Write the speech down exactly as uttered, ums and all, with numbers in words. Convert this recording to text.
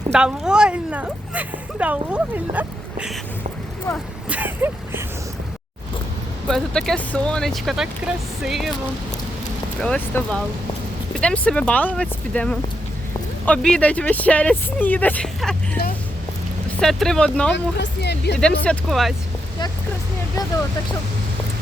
Довольна. Довольна. Ма. Бо тут таке сонечко, так красиво. Просто вау. Підемо себе балувати, підемо. Обідать, вечерять, снідать. Все три в одному. Я как раз не обедала. Ідемо святкувати. Я как раз не обедала, так что.